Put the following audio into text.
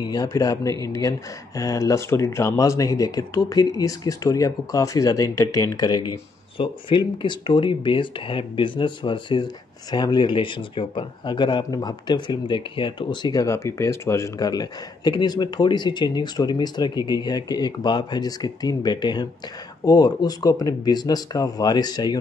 या फिर आपने Indian love story dramas नहीं देखे, तो फिर इसकी स्टोरी आपको काफ़ी ज़्यादा इंटरटेन करेगी। सो फिल्म की स्टोरी बेस्ड है business versus family relations के ऊपर। अगर आपने मोहब्बतें फिल्म देखी है तो उसी का copy paste version कर लें, लेकिन इसमें थोड़ी सी चेंजिंग स्टोरी में इस तरह की गई है कि एक बाप है जिसके 3 बेटे हैं और उसको अपने बिज़नेस का वारिस चाहिए।